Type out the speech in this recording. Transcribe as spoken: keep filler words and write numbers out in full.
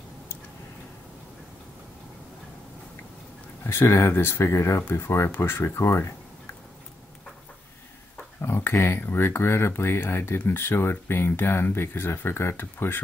I should have had this figured out before I pushed record. Okay, regrettably I didn't show it being done because I forgot to push